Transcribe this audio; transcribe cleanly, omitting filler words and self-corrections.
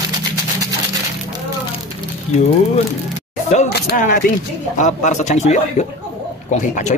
Yun. So, that's na ang ating para sa Chinese New Year. Yun. Kung Hei Pachoy.